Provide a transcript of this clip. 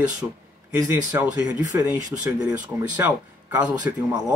Residencial seja diferente do seu endereço comercial, caso você tenha uma